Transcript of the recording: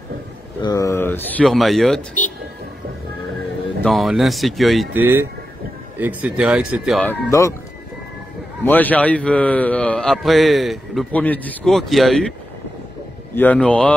sur Mayotte, dans l'insécurité, et cetera, et cetera. Donc, moi, j'arrive après le premier discours qu'il y a eu. Il y en aura.